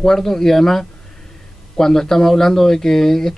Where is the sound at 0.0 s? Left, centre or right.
Centre.